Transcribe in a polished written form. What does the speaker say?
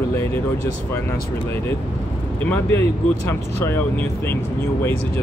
Related or just finance related. It might be a good time to try out new things, new ways of just